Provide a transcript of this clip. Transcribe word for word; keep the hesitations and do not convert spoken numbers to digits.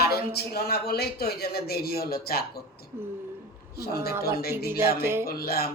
Current ছিল না বলেই তো ওই জন্য দেরি হলো চা করতে। হুম। সন্ধে টন্ধে দিলাম, এ করলাম।